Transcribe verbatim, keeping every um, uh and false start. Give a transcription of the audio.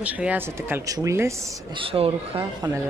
Χρειάζεται καλτσούλες, εσώρουχα, φανελάκια.